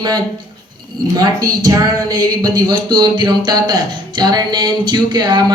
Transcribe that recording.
માટી, છાણ અને એવી બધી વસ્તુઓથી રમતા હતા. ચારણને એમ થયું કે આ.